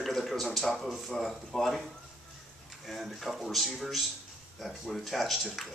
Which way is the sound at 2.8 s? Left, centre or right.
Centre.